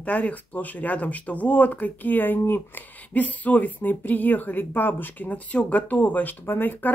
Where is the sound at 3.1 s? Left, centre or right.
Left.